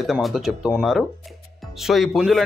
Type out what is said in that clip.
అయితే మనతో చెప్తూ ఉన్నారు. సో ఈ పుంజులు.